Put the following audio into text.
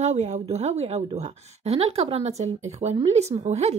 ويعاودوها ويعاودوها. هنا الكبرانات الاخوان ملي سمعوا هاد.